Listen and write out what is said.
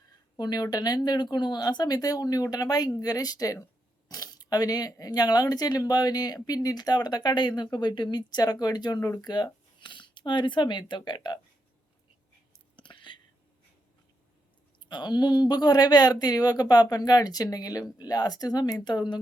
ഉണ്ണിക്കുട്ടനെ എന്തെടുക്കണു? ആ സമയത്ത് ഉണ്ണിക്കുട്ടനെ ഭയങ്കര ഇഷ്ടമായിരുന്നു അവന്. ഞങ്ങളങ്ങോട്ട് ചെല്ലുമ്പോൾ അവന് പിന്നിലത്തെ അവിടുത്തെ കടയിൽ നിന്നൊക്കെ പോയിട്ട് മിച്ചറൊക്കെ മേടിച്ചുകൊണ്ട് കൊടുക്കുക ആ ഒരു സമയത്തൊക്കെ കേട്ടോ. മുമ്പ് കുറേ വേർതിരിവൊക്കെ പാപ്പൻ കാണിച്ചിട്ടുണ്ടെങ്കിലും ലാസ്റ്റ് സമയത്ത് അതൊന്നും.